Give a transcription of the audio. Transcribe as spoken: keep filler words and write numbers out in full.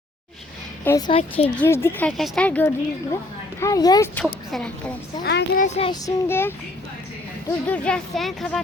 S O K'ye girdik arkadaşlar. Gördüğünüz gibi her yer çok güzel arkadaşlar. Arkadaşlar, şimdi durduracağız. Sen kapat.